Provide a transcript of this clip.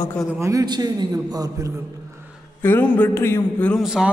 பார்க்காத மகிழ்ச்சியை நீங்கள் பார்ப்பீர்கள். பெரும் வெற்றியும் பெரும்.